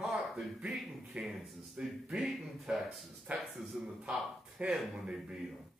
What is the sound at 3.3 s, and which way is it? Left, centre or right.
Speech, right.